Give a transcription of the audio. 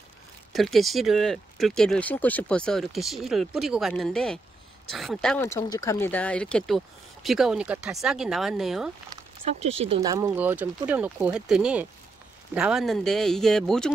들깨를 심고 싶어서 이렇게 씨를 뿌리고 갔는데 참 땅은 정직합니다. 이렇게 또 비가 오니까 다 싹이 나왔네요. 상추씨도 남은 거 좀 뿌려놓고 했더니 나왔는데 이게 모종.